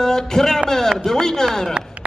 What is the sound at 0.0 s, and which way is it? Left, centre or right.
A man's voice, centre.